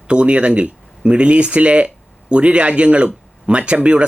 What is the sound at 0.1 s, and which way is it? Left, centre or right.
Speech, right.